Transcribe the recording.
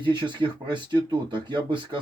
Политических проституток. Я бы сказал.